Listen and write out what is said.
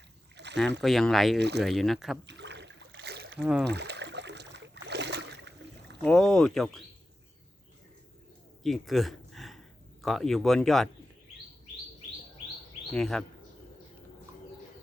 น้ำก็ยังไหลเอื่อยๆอยู่นะครับ โอ้ โอ้เจ้า กิ้งกือ เกาะอยู่บนยอด นี่ครับ